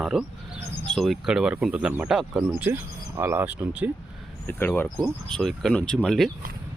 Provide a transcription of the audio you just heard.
So ఇక్కడ వరకు ఉంటుందన్నమాట. అక్కడ నుంచి ఆ లాస్ట్ నుంచి ఇక్కడ వరకు. సో ఇక్కడ నుంచి మళ్ళీ